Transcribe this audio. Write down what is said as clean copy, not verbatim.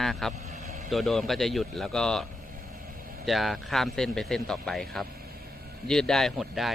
ครับ ตัวโดรนก็จะหยุดแล้วก็ จะข้ามเส้นไปเส้นต่อไปครับ ยืดได้หดได้